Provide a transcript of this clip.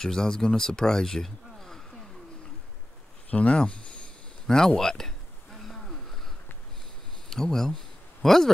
I was going to surprise you. So now what? Oh well. Well, that's